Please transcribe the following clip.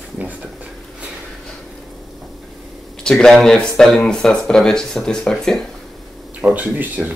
Niestety. Czy granie w Stalinsa sprawia Ci satysfakcję? Oczywiście, że